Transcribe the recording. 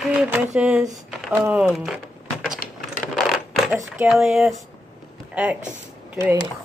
Versus Xcalius X3.